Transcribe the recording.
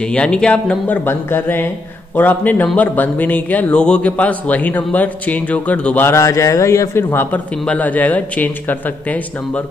यानी कि आप नंबर बंद कर रहे हैं और आपने नंबर बंद भी नहीं किया, लोगों के पास वही नंबर चेंज होकर दोबारा आ जाएगा या फिर वहां पर सिंबल आ जाएगा, चेंज कर सकते हैं इस नंबर।